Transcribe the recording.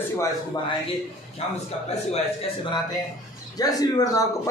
Passive voice को बनाएंगे कि हम इसका पैसिव वॉइस कैसे बनाते हैं। जैसे व्यूअर्स आपको।